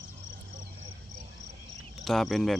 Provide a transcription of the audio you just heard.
ถ้าเป็นแบบ